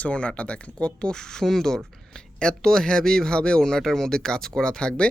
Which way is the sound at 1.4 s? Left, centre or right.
Centre.